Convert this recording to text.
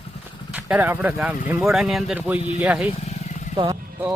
અત્યારે આપણે ગામ લીંબોડાની અંદર પહોંચી ગયા છીએ. તો.